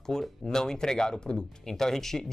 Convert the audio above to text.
por não entregar o produto. Então a gente